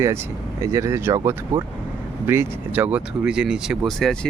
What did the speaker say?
আছি। এই যেটা হচ্ছে জগৎপুর ব্রিজ, জগৎপুর ব্রিজের নিচে বসে আছি।